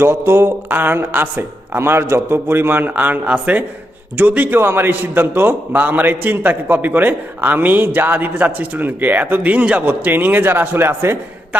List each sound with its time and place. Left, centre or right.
0.0 s a man's voice: right